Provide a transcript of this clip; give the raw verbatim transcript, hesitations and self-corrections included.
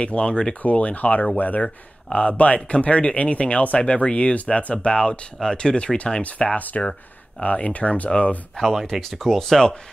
Longer to cool in hotter weather. Uh, but compared to anything else I've ever used, that's about uh, two to three times faster uh, in terms of how long it takes to cool. So.